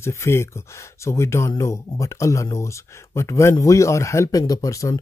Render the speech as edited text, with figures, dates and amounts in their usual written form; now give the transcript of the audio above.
Is fake, so we don't know, but Allah knows. But when we are helping the person,